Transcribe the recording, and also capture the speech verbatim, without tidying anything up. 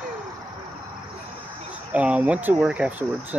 Uh, went to work afterwards.